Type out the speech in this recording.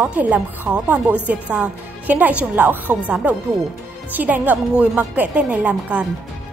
Có thể làm khó toàn bộ Diệp gia, khiến đại trưởng lão không dám động thủ, chỉ đành ngậm ngùi mặc kệ tên này làm càn.